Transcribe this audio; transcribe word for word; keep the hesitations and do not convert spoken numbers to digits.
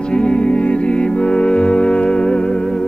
ჯირიმე.